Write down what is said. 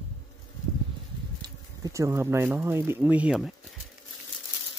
Cái trường hợp này nó hơi bị nguy hiểm đấy.